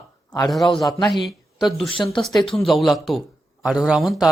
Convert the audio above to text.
आढळराव जात नाही तर दुष्यंतच तेथून जाऊ लागतो. आढळराव म्हणतात.